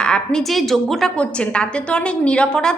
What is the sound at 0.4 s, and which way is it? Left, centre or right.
Speech, centre.